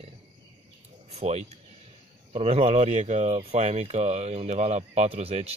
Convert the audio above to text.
foi. Problema lor e că foaia mică e undeva la 40.